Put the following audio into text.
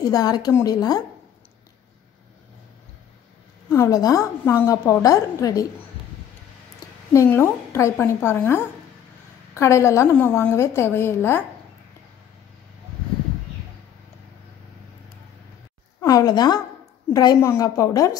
இதை அரைக்க முடியல. அவ்வளோதான், மாங்காய் பவுடர் ரெடி. நீங்களும் ட்ரை பண்ணி பாருங்கள். கடையிலலாம் நம்ம வாங்கவே தேவையே இல்லை. அவ்வளோதான், ட்ரை மாங்காய் பவுடர்.